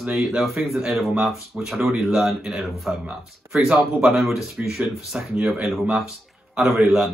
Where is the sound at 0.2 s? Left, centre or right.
Centre.